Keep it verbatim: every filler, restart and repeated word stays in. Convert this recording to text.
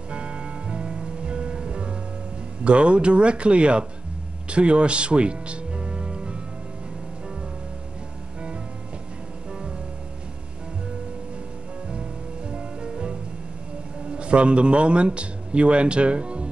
Go directly up to your suite. From the moment you enter,